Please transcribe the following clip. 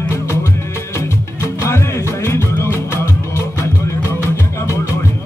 Òwe. Ará Ìsẹ́yìn lólóhùn àrùn àjọlẹ̀ ọ̀hún jẹ́ ká mọ̀ lórí.